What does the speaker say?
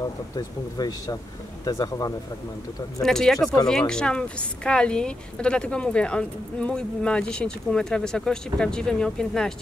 To jest punkt wyjścia, te zachowane fragmenty. To znaczy ja go powiększam w skali, no to dlatego mówię, mój ma 10,5 metra wysokości, prawdziwy miał 15.